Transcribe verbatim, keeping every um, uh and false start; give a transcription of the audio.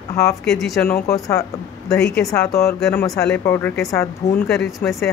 Half के जी चनों को दही के साथ और गरम मसाले पाउडर के साथ भून कर इसमें से।